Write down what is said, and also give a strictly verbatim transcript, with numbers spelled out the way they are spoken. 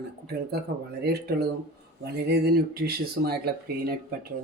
കുട്ടികൾക്കൊക്കെ വളരെ ഇഷ്ടമുള്ളതും വളരെയധികം ന്യൂട്രീഷ്യസുമായിട്ടുള്ള പീനട്ട് ബട്ടർ.